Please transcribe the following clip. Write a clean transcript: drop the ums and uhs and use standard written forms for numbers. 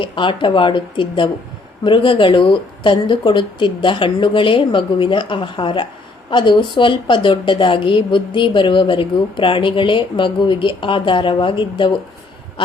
ಆಟವಾಡುತ್ತಿದ್ದವು. ಮೃಗಗಳು ತಂದುಕೊಡುತ್ತಿದ್ದ ಹಣ್ಣುಗಳೇ ಮಗುವಿನ ಆಹಾರ. ಅದು ಸ್ವಲ್ಪ ದೊಡ್ಡದಾಗಿ ಬುದ್ಧಿ ಬರುವವರೆಗೂ ಪ್ರಾಣಿಗಳೇ ಮಗುವಿಗೆ ಆಧಾರವಾಗಿದ್ದವು.